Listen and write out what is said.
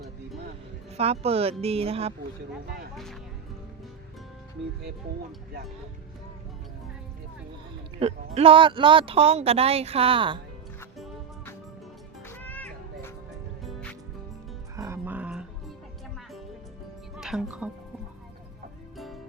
ปิดดีมากเลย ฟ้าเปิดดีนะครับ ปู่จะรู้ว่า มีเทปูนอยาก เทปูนให้มันเรียบร้อย ลอดท้องก็ได้ค่ะ พามา ทั้งครอบครัว